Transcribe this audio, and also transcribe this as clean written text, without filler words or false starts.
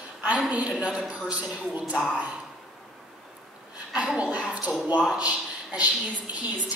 I made another person who will die. I will have to watch as he is.